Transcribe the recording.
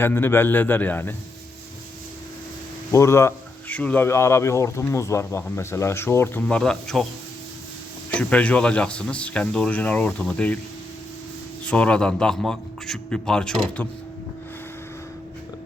Kendini belli eder yani. Burada şurada bir Arabi hortumumuz var. Bakın mesela şu hortumlarda çok şüpheci olacaksınız. Kendi orijinal hortumu değil. Sonradan takma küçük bir parça hortum.